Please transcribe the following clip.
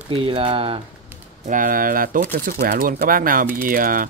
Kỳ là tốt cho sức khỏe luôn. Các bác nào bị